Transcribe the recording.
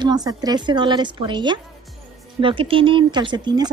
Hermosa, 13 dólares por ella. Veo que tienen calcetines.